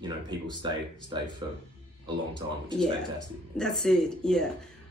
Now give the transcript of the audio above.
You know, people stay for a long time, which is fantastic. That's it, yeah.